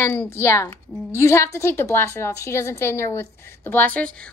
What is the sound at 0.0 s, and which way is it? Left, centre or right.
Speech, left.